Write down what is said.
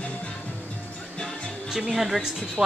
Jimi Hendrix keeps